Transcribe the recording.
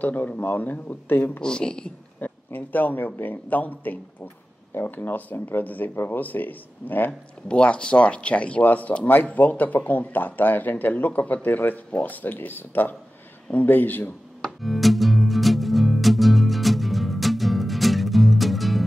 Normal, né? O tempo. Sim. Então, meu bem, dá um tempo. É o que nós temos para dizer para vocês, né? Boa sorte aí. Boa sorte. Mas volta para contar, tá? A gente é louca para ter resposta disso, tá? Um beijo.